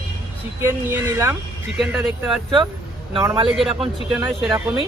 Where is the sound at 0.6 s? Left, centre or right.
Centre.